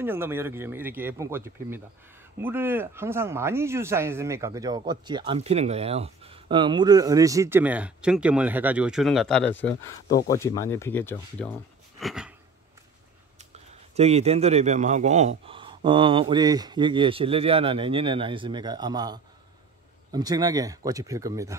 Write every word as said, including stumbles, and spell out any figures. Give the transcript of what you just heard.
정도면 이렇게 좀 이렇게 예쁜 꽃이 핍니다. 물을 항상 많이 주지 않습니까? 그죠? 꽃이 안 피는 거예요. 어, 물을 어느 시점에 정점을 해가지고 주는가 따라서 또 꽃이 많이 피겠죠. 그죠? 저기 덴드로비움하고 어, 우리 여기에 실레리아나 내년에는 아니습니까? 아마 엄청나게 꽃이 필 겁니다.